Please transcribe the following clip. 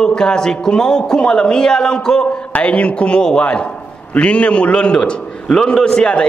Kaasi kuma wo kuma la miŋ ye a loŋ ko a ye ɲiŋ kumoo waali. Ɲiŋ ne mu londoo ti. Londoo siyaata,